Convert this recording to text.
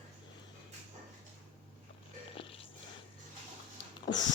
Of.